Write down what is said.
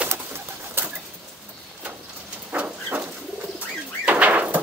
(no speech)